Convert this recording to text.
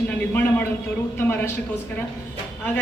ನಿರ್ಮಾಣ ಮಾಡುವಂಥವ್ರು ಉತ್ತಮ ರಾಷ್ಟ್ರಕ್ಕೋಸ್ಕರ. ಹಾಗಾಗಿ.